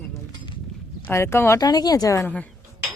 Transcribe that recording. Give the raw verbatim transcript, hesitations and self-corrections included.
અરે કમ અટાણે ક્યાં જવાનું હે?